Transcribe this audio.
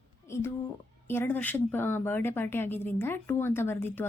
ಇದು 2 ವರ್ಷದ birthday party ಆಗಿದ್ದರಿಂದ 2 ಅಂತ ಬರೆದಿತ್ತು.